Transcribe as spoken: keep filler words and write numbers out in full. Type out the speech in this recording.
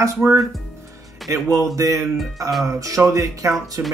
Password. It will then uh, show the account to